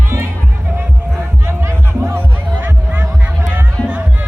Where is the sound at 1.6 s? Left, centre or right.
Right.